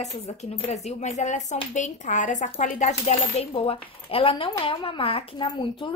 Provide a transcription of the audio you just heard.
Essas aqui no Brasil, mas elas são bem caras, a qualidade dela é bem boa. Ela não é uma máquina muito